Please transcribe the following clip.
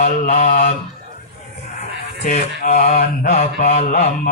ลา เจตนะปรม